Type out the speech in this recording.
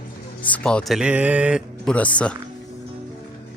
Spa oteli burası.